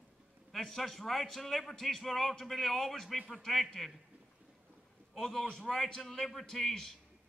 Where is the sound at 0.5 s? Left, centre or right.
Centre.